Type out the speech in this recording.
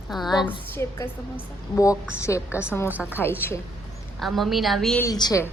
Box shape કા samosa. Box shape કા સમોસા ખાય છે. આ મમ્મીના વ્હીલ છે.